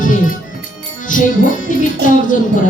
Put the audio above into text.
সেই ভক্তিবিদ্যা অর্জন করা।